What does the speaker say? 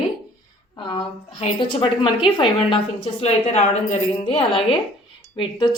Height వచ్చేపటికి మనకి 5.5 ఇంచెస్లో అయితే రావడం జరిగింది. అలాగే విడ్త్.